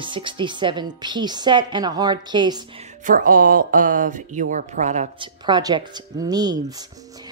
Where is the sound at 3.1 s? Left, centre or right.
Right.